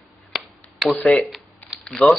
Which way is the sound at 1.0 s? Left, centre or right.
Centre.